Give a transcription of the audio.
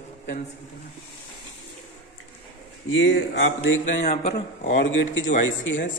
Pencil. ये आप देख रहे हैं यहाँ पर OR gate की जो आईसी है।